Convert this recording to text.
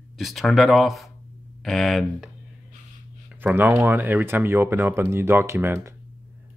Just turn that off, and from now on, every time you open up a new document,